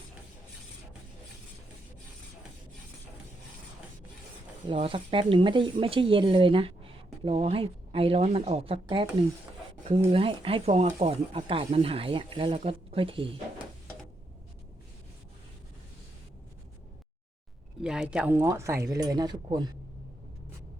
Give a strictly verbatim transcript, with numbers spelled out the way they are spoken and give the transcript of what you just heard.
รอสักแป๊บหนึ่งไม่ได้ไม่ใช่เย็นเลยนะ รอให้ไอร้อนมันออกสักแป๊บหนึ่งคือให้ให้ฟองอากาศอากาศมันหายอ่ะแล้วเราก็ค่อยเท ยายจะเอาเงาะใส่ไปเลยนะทุกคน